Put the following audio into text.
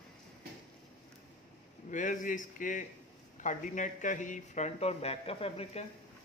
Wears ये इसके khadi net का ही फ्रंट और बैक का फैब्रिक है।